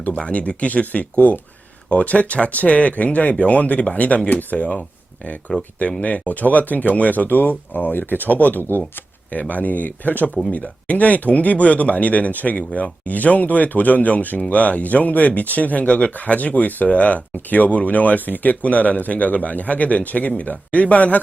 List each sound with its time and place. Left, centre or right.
0.2 s speech: left
5.5 s speech: left
6.0 s speech: left
9.3 s speech: left